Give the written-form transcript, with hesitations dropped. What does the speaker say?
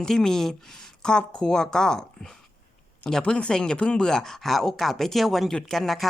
ที่มีครอบครัวก็ อย่าเพิ่งเซ็งอย่าเพิ่งเบื่อหาโอกาสไปเที่ยววันหยุดกันนะคะ